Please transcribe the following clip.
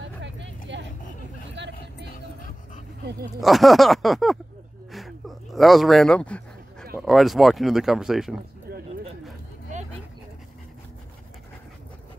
Pregnant? Yeah. You got a good baby going on? That was random. Or I just walked into the conversation. Yeah, thank you.